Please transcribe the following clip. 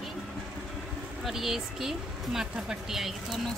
और ये इसकी माथा पट्टी आएगी दोनों।